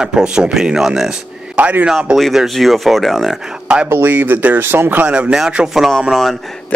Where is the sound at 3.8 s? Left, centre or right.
Right.